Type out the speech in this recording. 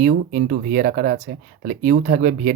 You into V এর আকারে আছে, তাহলে ইউ থাকবে, ভি এর।